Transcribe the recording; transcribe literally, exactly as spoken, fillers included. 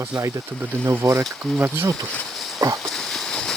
Znajdę, to będę miał worek, kurwa, zrzutów. O.